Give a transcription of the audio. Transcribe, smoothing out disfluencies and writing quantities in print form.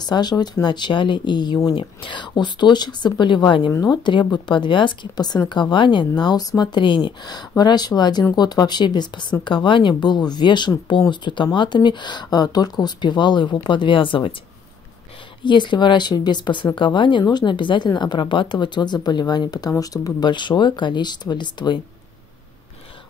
Высаживать в начале июня. Устойчив к заболеваниям, но требует подвязки, пасынкования на усмотрение. Выращивала один год вообще без пасынкования, был увешан полностью томатами, только успевала его подвязывать. Если выращивать без пасынкования, нужно обязательно обрабатывать от заболеваний, потому что будет большое количество листвы.